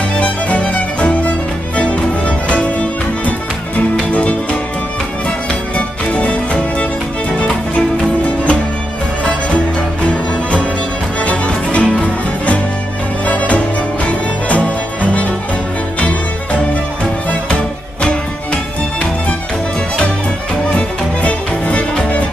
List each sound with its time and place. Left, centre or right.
0.2 s music: left
5.8 s music: left
11.2 s music: left
20.7 s music: left